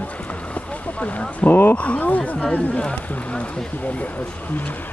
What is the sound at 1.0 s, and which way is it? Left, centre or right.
Speech, left.